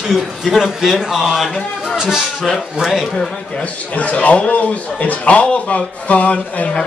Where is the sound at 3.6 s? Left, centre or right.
Left.